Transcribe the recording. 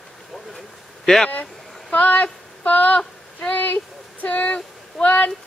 Yep. 5, 4, 3, 2, 1.